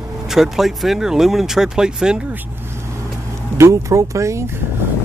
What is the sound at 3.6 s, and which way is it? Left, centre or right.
Speech, right.